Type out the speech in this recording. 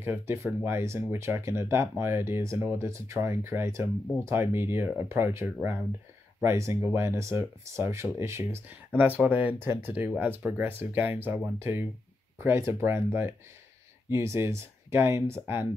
Of different ways in which I can adapt my ideas in order to try and create a multimedia approach around raising awareness of social issues. And that's what I intend to do as Progressive Games. I want to create a brand that uses games and